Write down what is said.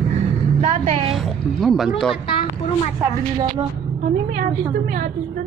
Dati, Bantot. Puro mata, puro mata. Sabi ni Lolo, "Mami, may atis doon, may atis doon."